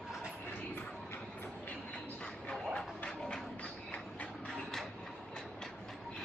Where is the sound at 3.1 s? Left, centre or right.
Centre.